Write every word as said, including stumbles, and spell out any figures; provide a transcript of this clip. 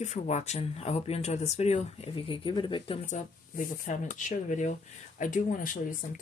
You for watching. I hope you enjoyed this video. If you could give it a big thumbs up, leave a comment, share the video. I do want to show you something.